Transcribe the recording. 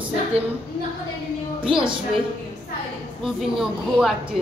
Swete m byen jwe pou m vin yon gwo aktè.